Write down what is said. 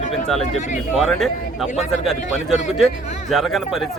నిర్మించాలని చెప్పి మీరు కోరండి. తప్పనిసరిగా అది పని జరుగుద్ది. జరగని పరిస్థితి.